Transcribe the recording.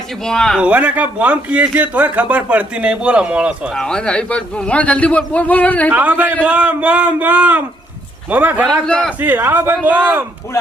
ભોણા. ઓવાના કા બોમ્બ કીએ છે તોય ખબર પડતી નહીં, બોલો માણસો. આવા નહીં પણ ભોણા, જલ્દી બોલ બોલ બોલ બોલ, નહીં. આવો ભાઈ, બોમ બોમ બોમ. મામા ઘરાક તો આવશે. આવો ભાઈ, બોમ.